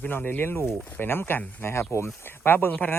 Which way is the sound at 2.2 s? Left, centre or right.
Left.